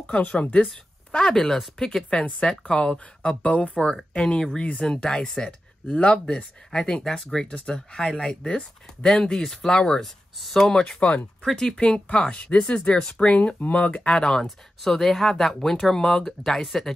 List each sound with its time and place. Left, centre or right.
0.2 s speech: left
0.7 s speech: centre
1.8 s speech: centre
3.8 s speech: left
7.4 s speech: left
9.5 s speech: centre
9.8 s speech: centre
11.0 s speech: left
14.1 s speech: centre
14.4 s speech: centre
16.4 s speech: centre